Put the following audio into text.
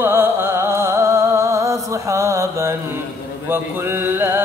وأصحابا وكل.